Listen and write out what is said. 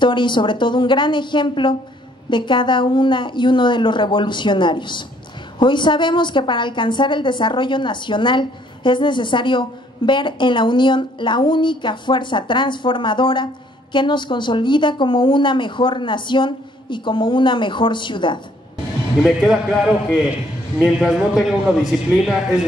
Y sobre todo un gran ejemplo de cada una y uno de los revolucionarios. Hoy sabemos que para alcanzar el desarrollo nacional es necesario ver en la unión la única fuerza transformadora que nos consolida como una mejor nación y como una mejor ciudad. Y me queda claro que mientras no tenga una disciplina es